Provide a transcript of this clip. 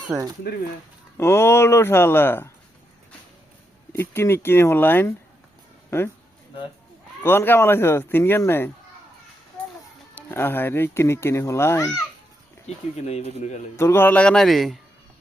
ওলো শালা, ইক্কিনি ইক্কিনি হলাইন। কোন কাম আলাইছ তিন কেন নাই? আহারে, ইক্কিনি ইক্কিনি হলাইন। কি কি কি নাই বেগুন খেলে। তোর ঘর লাগা নাই রে।